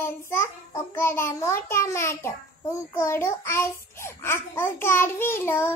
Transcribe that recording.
తెలుసా? ఒకడేమో టమాటో, ఇంకోడు ఐస్. ఒక అడవిలో.